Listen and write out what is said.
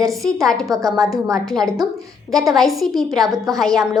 కార్యదర్శి తాటిపాక మధు మాట్లాడుతూ గత వైసీపీ ప్రభుత్వ హయాంలో